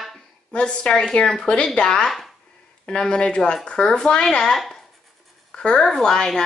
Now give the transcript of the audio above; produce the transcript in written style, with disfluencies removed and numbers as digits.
Let's start here and put a dot. And I'm going to draw a curved line up, curved line